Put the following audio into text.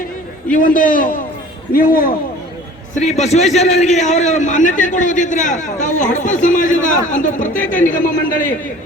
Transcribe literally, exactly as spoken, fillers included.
ಈ ಒಂದು ನೀವು ಶ್ರೀ ಬಸವೇಶ್ವರರಿಗೆ ಅವರ ಮಾನ್ಯತೆ ಕೊಡುವುದಿದ್ರ ತಾವು ಹಡಪ ಸಮಾಜದ ಒಂದು ಪ್ರತ್ಯೇಕ ನಿಗಮ ಮಂಡಳಿ.